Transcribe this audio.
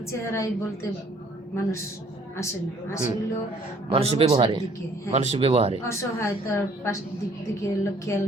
চেহারাই বলতে মানুষ আসে না, আসে হলো মানুষের ব্যবহারে। দিকে, হ্যাঁ। মানুষের ব্যবহারে। অসহায়তার পাশ দিক দিকে খেয়াল।